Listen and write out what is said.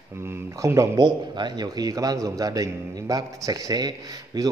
không đồng bộ. Đấy, nhiều khi các bác dùng gia đình những bác sạch sẽ, ví dụ.